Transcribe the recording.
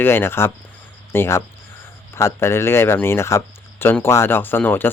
รื่อยๆนะครับ นี่ครับ ผัดไปเรื่อยๆแบบนี้นะครับ จนกว่าดอกโสนจะ